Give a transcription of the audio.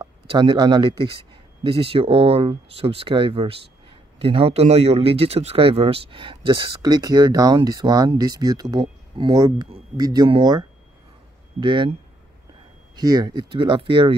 Channel analytics. This is your all subscribers. Then how to know your legit subscribers? Just click here down, this one, this beautiful more video more. Then here it will appear.